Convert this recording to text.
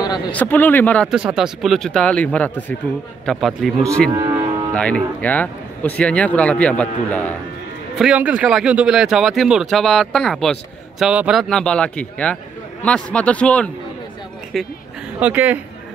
10.500 atau 10.500.000 dapat limusin. Nah ini ya, usianya kurang lebih 4 bulan. Free ongkir sekali lagi untuk wilayah Jawa Timur, Jawa Tengah bos, Jawa Barat nambah lagi ya. Mas, matur suwun. Oke.